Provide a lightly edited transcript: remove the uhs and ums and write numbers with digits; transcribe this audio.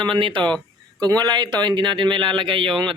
Naman nito. Kung wala ito, hindi natin mailalagay yung